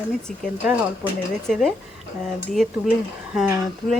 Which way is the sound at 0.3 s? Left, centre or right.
Centre.